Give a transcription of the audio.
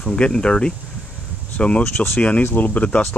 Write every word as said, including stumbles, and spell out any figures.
From getting dirty. So most you'll see on these, a little bit of dust.